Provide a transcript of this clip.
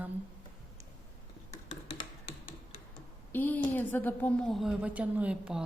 І за допомогою ватяної палички.